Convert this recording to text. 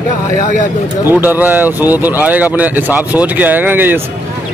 आ गया तो तू डर रहा है, वो तो आएगा अपने हिसाब सोच के आएगा कि ये।